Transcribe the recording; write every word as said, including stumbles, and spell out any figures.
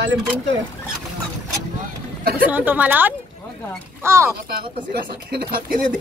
Alam din to eh. Gusto mong tumalon? Oh. Nakatakot na sila sa natin.